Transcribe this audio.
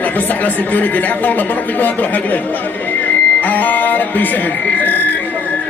بصح la sécurité العقل والله ما نطلقوها تروح هكذا. ربي يسهل.